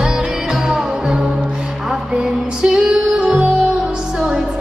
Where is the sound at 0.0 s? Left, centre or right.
Centre.